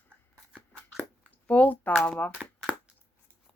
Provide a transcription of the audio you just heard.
Полтава.